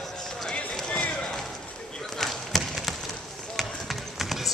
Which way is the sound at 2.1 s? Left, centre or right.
Centre.